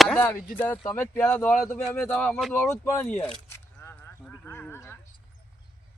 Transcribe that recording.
દાદા, બીજું દાદા, તમે જ પેલા દોડો તો અમે દોડવું જ પડે ને યાર.